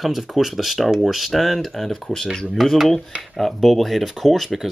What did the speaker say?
Comes, of course, with a Star Wars stand, and of course is removable. Bobblehead, of course, because